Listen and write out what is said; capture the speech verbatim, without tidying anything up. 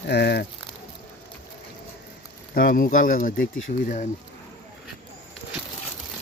হ্যাঁ, তারা মুখ আলগা করে দেখতে সুবিধা হয়নি।